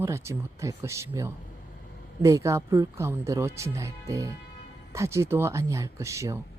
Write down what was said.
하지 못할 것이며 내가 불 가운데로 지날 때 타지도 아니할 것이요.